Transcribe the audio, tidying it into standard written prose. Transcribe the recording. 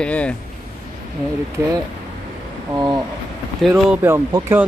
이렇게 대로변